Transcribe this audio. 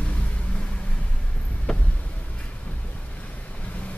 (no speech)